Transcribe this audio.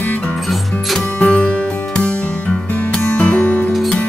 (no speech)